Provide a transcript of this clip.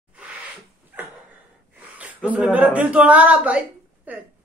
उसने मेरा दिल तोड़ा रहा भाई।